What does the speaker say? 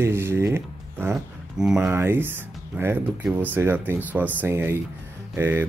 Tá? Mais, né, do que você já tem sua senha aí.